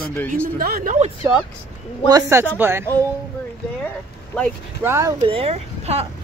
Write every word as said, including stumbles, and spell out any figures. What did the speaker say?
You know, no, no, it sucks. What sucks, bud? Over there, like right over there, pop.